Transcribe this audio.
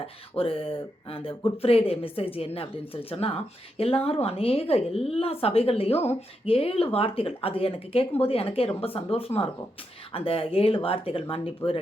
ஒரு அந்த good Friday message என்ன அப்படின்னு சொல்லி சொன்னால், எல்லாரும் அநேக எல்லா சபைகள்லையும் 7 வார்த்தைகள். அது எனக்கு கேட்கும்போது எனக்கே ரொம்ப சந்தோஷமாக இருக்கும். அந்த 7 வார்த்தைகள்: மன்னிப்பு,